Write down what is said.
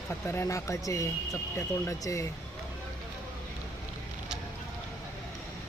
खताऱ्या नाकाचे, चपट्या तोंडाचे.